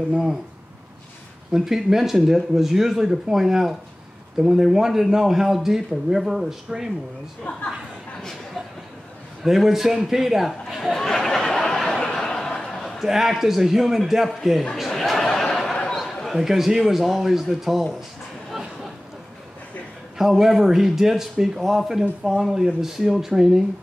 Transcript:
Vietnam. When Pete mentioned it, it was usually to point out that when they wanted to know how deep a river or stream was, they would send Pete out to act as a human depth gauge, because he was always the tallest. However, he did speak often and fondly of his SEAL training.